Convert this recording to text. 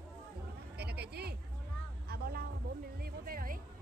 Cái là cái gì? À, bao lao 4 ly vô về rồi.